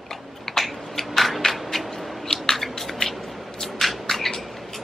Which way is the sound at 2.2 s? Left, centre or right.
Centre.